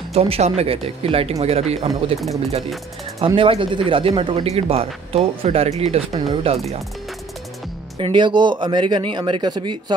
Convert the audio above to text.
तो हम शाम में गए थे कि लाइटिंग वगैरह भी हमें को देखने को मिल जाती है। हमने भाई गलती से गिरा दिया मेट्रो का टिकट बाहर, तो फिर डायरेक्टली डस्टबिन में भी डाल दिया। इंडिया को अमेरिका नहीं, अमेरिका से भी।